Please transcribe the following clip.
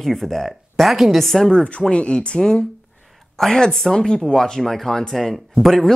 You for that. Back in December of 2018, I had some people watching my content, but it really